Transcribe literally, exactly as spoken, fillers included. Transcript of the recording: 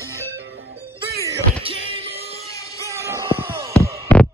Video game rap battle!